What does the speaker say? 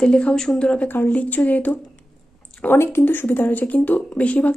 লেখাও সুন্দর হবে, কারণ লিখছো যেহেতু, অনেক কিন্তু সুবিধা রয়েছে। কিন্তু বেশিরভাগ।